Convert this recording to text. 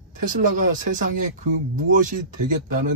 테슬라가 세상에 그 무엇이 되겠다는.